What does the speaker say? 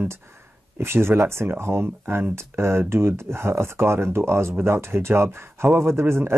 If she's relaxing at home and do her adhkar and du'as without hijab. However, there is an